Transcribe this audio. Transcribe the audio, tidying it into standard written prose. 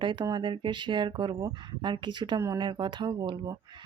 তোমাদেরকে শেয়ার করব আর কিছুটা মনের কথাও বলবো।